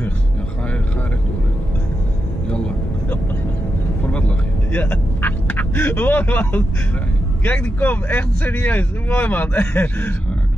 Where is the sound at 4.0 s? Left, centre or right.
Left.